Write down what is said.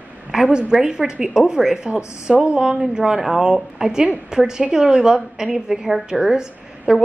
I was ready for it to be over. It felt so long and drawn out. I didn't particularly love any of the characters. There